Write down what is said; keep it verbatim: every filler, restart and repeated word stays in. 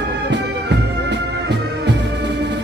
(no speech)